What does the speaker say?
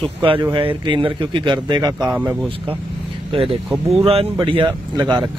सुक्का जो है एयर क्लीनर, क्योंकि गर्दे का काम है वो उसका। तो ये देखो पूरा बढ़िया लगा रखा।